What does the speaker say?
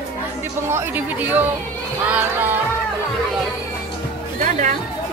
Dibengoki di video. Malah. Udah ada.